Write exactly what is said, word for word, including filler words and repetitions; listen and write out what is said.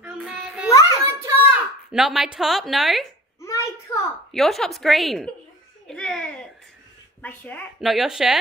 What? Top? Not my top, no. My top. Your top's green. Is it my shirt? Not your shirt.